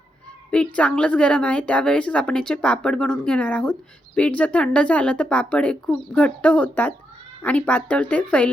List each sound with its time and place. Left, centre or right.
0.5 s a woman's voice: centre